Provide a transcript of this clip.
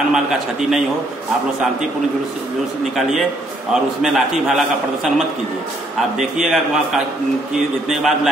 माल का क्षति नहीं हो। आप लोग शांतिपूर्ण जुलूस निकालिए और उसमें लाठी भाला का प्रदर्शन मत कीजिए। आप देखिएगा कि वहाँ कि इतने बाद।